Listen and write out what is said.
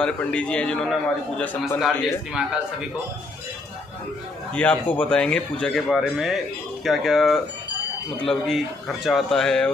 हमारे पंडित जी हैं जिन्होंने हमारी पूजा संपन्न की है। श्री महाकाल सभी को। ये आपको बताएंगे पूजा के बारे में क्या क्या मतलब कि खर्चा आता है।